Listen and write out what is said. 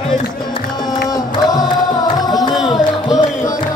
عشقنا.